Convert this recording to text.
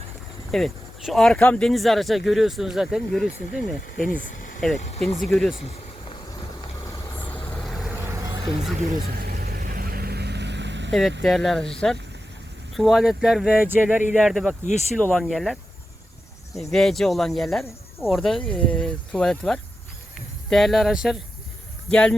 Evet. Şu arkam deniz arkadaşlar, görüyorsunuz zaten. Görüyorsunuz değil mi? Deniz. Evet. Denizi görüyorsunuz. Denizi görüyorsunuz. Evet değerli arkadaşlar. Tuvaletler, WC'ler ileride bak, yeşil olan yerler. WC olan yerler. Orada tuvalet var. Değerli arkadaşlar, gelme.